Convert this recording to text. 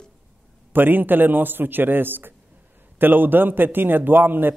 Părintele nostru Ceresc, Te lăudăm pe Tine, Doamne,